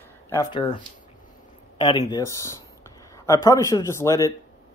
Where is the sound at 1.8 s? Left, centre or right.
Centre.